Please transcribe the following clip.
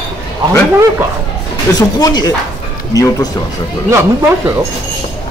あそこですか。え、そこに、見落としてますね、それ。いや、見ましたよ。